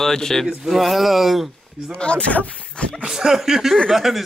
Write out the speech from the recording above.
Virgin. Well, hello. What the